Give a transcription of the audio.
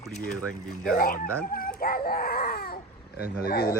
இப்படியே இறங்கி இங்கே வந்தால் எங்களுக்கு இதில்.